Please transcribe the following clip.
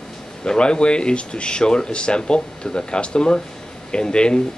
The right way is to show a sample to the customer and then